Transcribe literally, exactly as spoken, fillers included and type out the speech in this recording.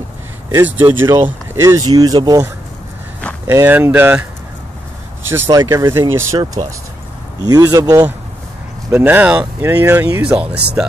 Is digital, is usable, and uh, it's just like everything you surplused. Usable, but now, you know, you don't use all this stuff.